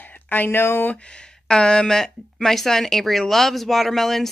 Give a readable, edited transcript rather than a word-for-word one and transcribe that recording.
I know my son Avery loves watermelon,